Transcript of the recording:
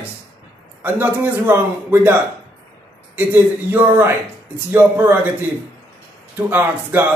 And nothing is wrong with that. It is your right, it's your prerogative to ask God.